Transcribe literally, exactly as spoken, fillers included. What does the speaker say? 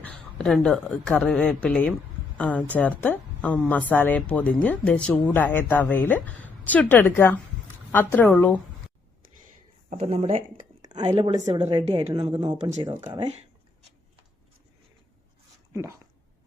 രണ്ട് കറിവേപ്പിലയും ചേർത്ത് മസാലയെ പൊതിഞ്ഞ് ദേ ചൂടായ തവയിൽ ചുട്ടെടുക്കുക. അത്രേ ഉള്ളൂ. അപ്പോൾ നമ്മുടെ അയല പൊളിച്ച് ഇവിടെ റെഡി ആയിട്ടുണ്ട്. നമുക്കൊന്ന് ഓപ്പൺ ചെയ്ത് നോക്കാവേ. ഉണ്ടോ?